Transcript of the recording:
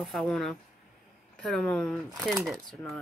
If I want to put them on pendants or not.